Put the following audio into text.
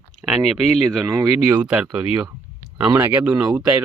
આને પી લીધો ને હું વીડિયો ઉતારતો રહ્યો. હમણાં કેદું નો ઉતાર્યો.